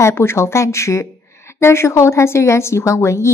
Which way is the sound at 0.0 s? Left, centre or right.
Left.